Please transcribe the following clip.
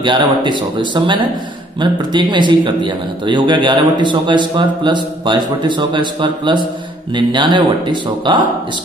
11/100। तो इस सब मैंने प्रत्येक में ऐसे ही कर दिया मैंने। तो ये हो गया 11/100 का स्क्वायर प्लस 22/100 का स्क्वायर प्लस 99/100 का।